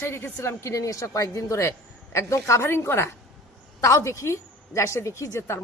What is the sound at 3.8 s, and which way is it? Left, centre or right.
A woman's voice, left.